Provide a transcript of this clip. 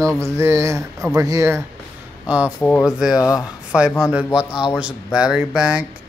Over there, over here, for the 500 watt hours battery bank.